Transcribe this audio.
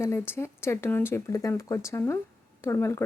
వచ్చి చెట్టు నుంచి ఇప్పుడు తెంపుకొచ్చాను. తొడిమెలు కూడా.